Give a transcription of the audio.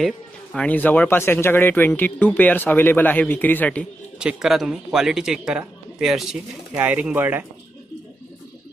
आणि जवळपास यांच्याकडे 22 पेअर्स अवेलेबल आहे विक्रीसाठी. चेक करा तुम्ही, क्वालिटी चेक करा पेअर्सची. हे आयरिंग बर्ड आहे.